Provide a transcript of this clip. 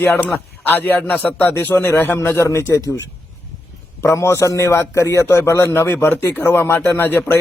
આજ યાર્ડના સત્તાધીશોની રહેમ નજર નીચે થયું છે. પ્રમોશનની વાત કરીએ તો ભલે નવી ભરતી કરવા માટેના જે